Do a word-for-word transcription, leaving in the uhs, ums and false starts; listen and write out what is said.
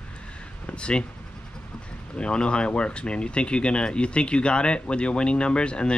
Let's see. We all know how it works, man. You think you're gonna, you think you got it with your winning numbers, and then